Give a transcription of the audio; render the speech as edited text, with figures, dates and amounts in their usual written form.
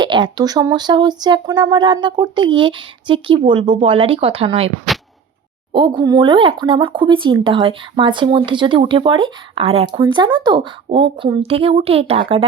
এত সমস্যা হচ্ছে এখন আমার রান্না করতে গিয়ে যে কি বলবো, বলারই কথা নয়। ও ঘুমোলেও এখন আমার খুবই চিন্তা হয়, মাঝে মধ্যে যদি উঠে পড়ে। আর এখন জানো তো, ও ঘুম থেকে উঠে ডাকাডাকি।